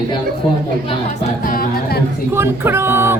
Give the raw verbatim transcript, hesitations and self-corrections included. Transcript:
ดังความมุ่งมั่นปรารถนาทุกสิ่ง คุณครู